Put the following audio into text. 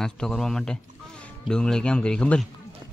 નાસ્તો કરવા માટે. ડુંગળી કેમ કરી ખબર?